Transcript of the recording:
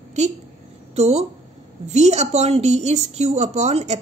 ठीक, तो V upon D is Q upon.